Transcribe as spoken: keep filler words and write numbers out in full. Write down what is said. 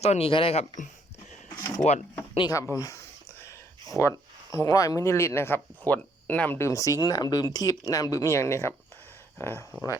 ต้นนี้ก็ได้ครับ ขวดนี่ครับผม ขวดหกร้อยมิลลิลิตรนะครับ ขวดน้ำดื่มสิงห์น้ำดื่มทิพย์น้ำดื่มอหย่างเนี่ยครับ อ่าหกร้อย